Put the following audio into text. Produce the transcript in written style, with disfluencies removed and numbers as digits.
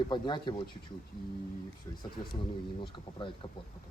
Поднять его чуть-чуть и все. И, соответственно, ну, и немножко поправить капот потом.